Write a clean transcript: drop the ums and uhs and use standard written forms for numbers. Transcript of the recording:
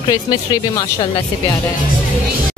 Christmas tree भी माशाल्लाह से प्यारा है।